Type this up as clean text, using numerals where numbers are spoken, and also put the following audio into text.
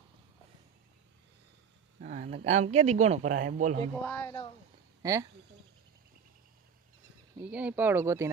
હા, આમ કેદી ગોણો ભરાય બોલો. હે, એ ક્યાંય પાવડો ગોતી.